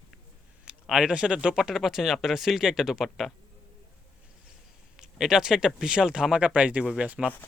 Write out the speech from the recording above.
আর এটার সাথে দোপাট্টাটা পাচ্ছেন আপনারা সিল্কি একটা দোপাট্টা। এটা আজকে একটা বিশাল ধামাকা প্রাইস দিব বিয়াস।